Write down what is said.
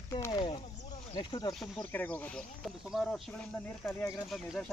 ಮತ್ತೆ ನೆಕ್ಸ್ಟ್ ದೊಡ್ಡ ತುಮಕೂರು ಕೆರೆಗೆ ಹೋಗೋದು. ಒಂದು ಸುಮಾರು ವರ್ಷಗಳಿಂದ ನೀರು ಖಾಲಿಯಾಗಿರೋಂಥ ನಿದರ್ಶನ.